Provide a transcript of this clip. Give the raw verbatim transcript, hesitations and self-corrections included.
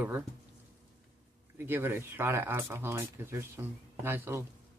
Over. I'm gonna give it a shot of alcohol because there's some nice little